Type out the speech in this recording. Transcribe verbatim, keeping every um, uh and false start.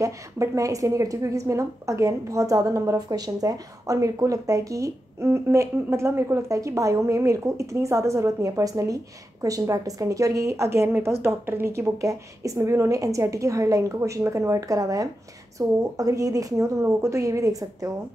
है, बट मैं इसलिए नहीं करती क्योंकि इसमें ना अगेन बहुत ज़्यादा number of questions हैं और मेरे को लगता है कि मैं मतलब मेरे को लगता है कि बायो में मेरे को इतनी ज़्यादा ज़रूरत नहीं है personally question practice करने की। और ये अगेन मेरे पास डॉक्टर ली की बुक है, इसमें भी उन्होंने N C E R T की हर लाइन को क्वेश्चन में कन्वर्ट करा हुआ है। सो, अगर ये देखनी हो तुम लोगों को तो ये भी देख सकते हो।